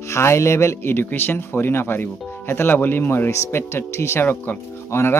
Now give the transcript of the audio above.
high level education fori nofaribó. Hétolla bóli mor respected teacher ókkol, onorá.